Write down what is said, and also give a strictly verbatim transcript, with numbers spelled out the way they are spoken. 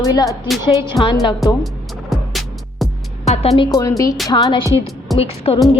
चवीला अतिशय छान लागतो. आता मी कोळंबी छान अशी मिक्स करून.